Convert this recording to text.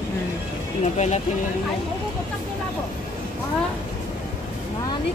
Napay natin yung